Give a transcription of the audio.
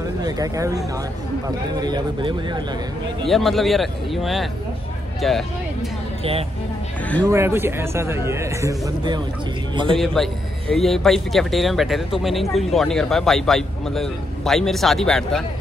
क्या क्या भी ना पढ़ते मेरे या कोई बढ़िया बढ़िया गल्ला गए। यार मतलब यार यूँ है क्या है? क्या है? यूँ है कुछ ऐसा था ये बंदे अच्छी। मतलब ये भाई कैफेटेरिया में बैठे थे तो मैंने इनको रिकॉर्ड नहीं कर पाया। भाई मतलब भाई मेरे साथ ही बैठता है।